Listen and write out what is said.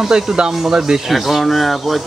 তো একটু দাম মনে হয় বেশি। এখন।